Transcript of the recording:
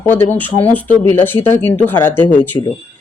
এবং সমস্ত বিলাসিতা কিন্তু হারাতে হয়েছিল।